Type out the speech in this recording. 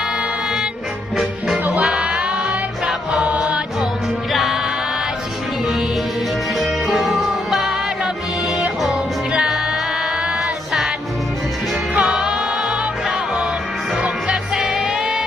น ถวายพระพรองค์ราชินี ผู้บารมีองค์ราชัน ขอพระองค์ทรงเกษ